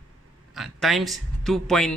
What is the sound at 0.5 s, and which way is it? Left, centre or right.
A man's voice, centre.